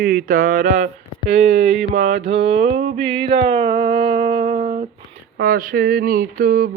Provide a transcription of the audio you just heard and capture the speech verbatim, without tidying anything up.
তারা এই মাধবীরাত আসেনি তো।